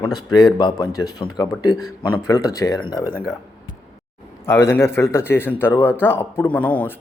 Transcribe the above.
Sprayer బాగా పనిచేస్తుంది కాబట్టి మనం ఫిల్టర్ చేయాలండి. ఆ విధంగా ఫిల్టర్ చేసిన తర్వాత అప్పుడు మనం.